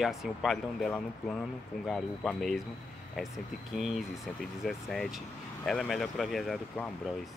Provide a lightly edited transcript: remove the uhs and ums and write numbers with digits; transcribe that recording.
E assim, o padrão dela no plano, com garupa mesmo, é 115, 117. Ela é melhor para viajar do que uma Bros.